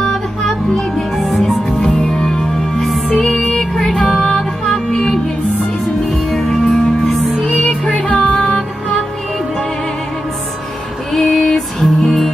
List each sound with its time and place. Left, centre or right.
0.0 s music: centre
1.1 s music: centre
1.7 s music: left
6.0 s music: centre
7.4 s music: centre
8.1 s music: left
11.1 s music: centre